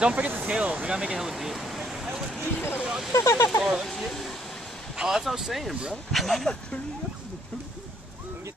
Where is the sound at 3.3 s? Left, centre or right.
Left.